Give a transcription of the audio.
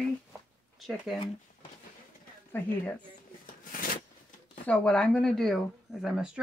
Chicken fajitas. So what I'm going to do is I'm going to strip.